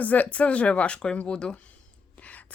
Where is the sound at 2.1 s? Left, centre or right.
Left.